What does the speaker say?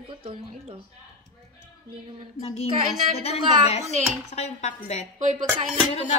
Ko to, yung iba. Hindi naman. Nagimas. Kain namin to kahapon eh. Saka yung pakbet. Hoy, pagkain namin to.